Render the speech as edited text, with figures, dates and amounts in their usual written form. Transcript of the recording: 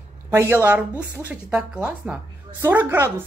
Поела арбуз, слушайте, так классно. 40 градусов.